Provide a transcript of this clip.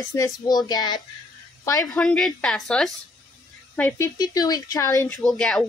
Business will get 500 pesos. My 52-week challenge will get